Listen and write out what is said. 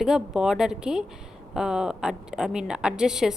బార్డర్కి I mean adjust.